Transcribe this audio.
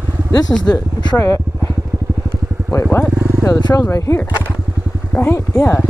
This is the trail. Wait, what? No, the trail's right here. Right? Yeah.